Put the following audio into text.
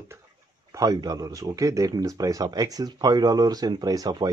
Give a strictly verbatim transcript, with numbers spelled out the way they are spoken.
five dollars. Okay, that means price of X is five dollars and price of Y.